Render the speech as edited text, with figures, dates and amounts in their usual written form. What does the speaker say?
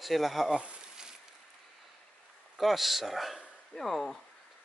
Siellähän on kassara. Joo.